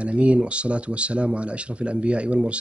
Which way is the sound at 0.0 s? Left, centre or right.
Right.